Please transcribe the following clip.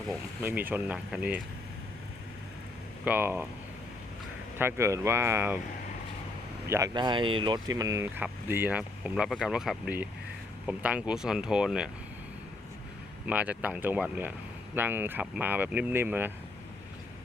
ผมไม่มีชนหนักคันนี้ ก็ ถ้าเกิดว่า อยากได้รถที่มันขับดีนะ ผมรับประกันว่าขับดี ผมตั้ง cruise control เนี่ย มาจากต่างจังหวัดเนี่ย นั่งขับมาแบบนิ่มๆนะ